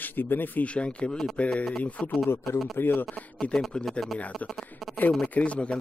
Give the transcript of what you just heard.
Benefici anche in futuro e per un periodo di tempo indeterminato. È un meccanismo che